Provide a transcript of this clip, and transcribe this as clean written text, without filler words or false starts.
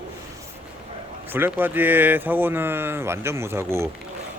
블랙바디의 사고는 완전 무사고.